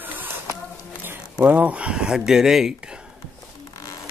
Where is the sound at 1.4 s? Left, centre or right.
Right.